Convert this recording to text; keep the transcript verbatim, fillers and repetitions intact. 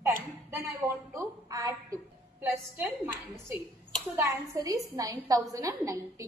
ten. Then I want to add two. Plus ten minus eight. So the answer is nine thousand ninety.